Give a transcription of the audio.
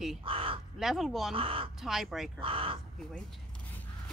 Level 1 tiebreaker. Wait.